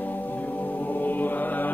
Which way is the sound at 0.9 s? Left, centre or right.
Left.